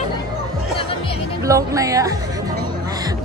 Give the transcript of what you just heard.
Vlog naya.